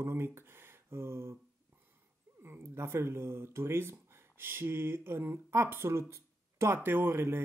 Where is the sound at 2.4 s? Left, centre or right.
Right.